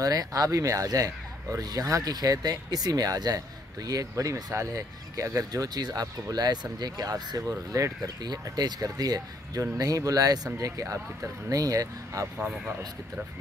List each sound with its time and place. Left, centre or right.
0.0 s speech: right
8.2 s speech: right
12.4 s speech: centre